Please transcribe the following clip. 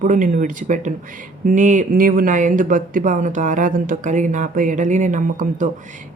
నిన్ను విడిచిపెట్టను. నీవు నా యందు భక్తి భావనతో, ఆరాధనతో కలిగి నాపై ఎడలేని నమ్మకంతో.